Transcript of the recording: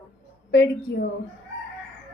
Pedicure.